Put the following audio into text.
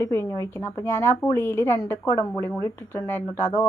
പിഴിഞ്ഞൊഴിക്കണം. അപ്പോൾ ഞാൻ ആ പുളിയിൽ 2 കുടംപുളിയും കൂടി ഇട്ടിട്ടുണ്ടായിരുന്നു കേട്ടോ. അത്.